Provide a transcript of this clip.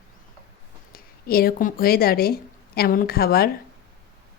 এরকম ওয়েদারে এমন খাবার।